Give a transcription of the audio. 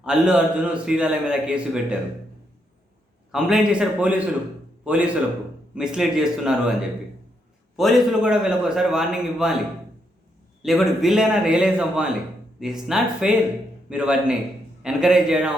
అల్లు అర్జున్ శ్రీలీల మీద కేసు పెట్టారు, కంప్లైంట్ చేశారు పోలీసులకు మిస్లీడ్ చేస్తున్నారు అని చెప్పి. పోలీసులు కూడా వీళ్ళకి ఒకసారి వార్నింగ్ ఇవ్వాలి, లేకుంటే వీళ్ళైనా రియలైజ్ అవ్వాలి, this is not fair. మీరు వాటిని ఎంకరేజ్ చేయడం.